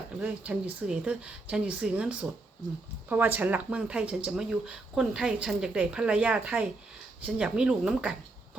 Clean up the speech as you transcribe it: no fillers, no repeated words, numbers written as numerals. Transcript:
เลย ฉันสิซื้อให้เธอ ฉันสิซื้อเงินสด เพราะว่าฉันรักเมืองไทย ฉันจะมาอยู่คนไทย ฉันอยากได้ภรรยาไทย ฉันอยากมีลูกนำกัน